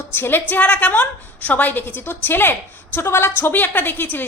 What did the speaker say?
ছেলের চেহারা কেমন সবাই দেখেছি। তোর ছেলের ছোটবেলার ছবি একটা দেখিয়েছিলি।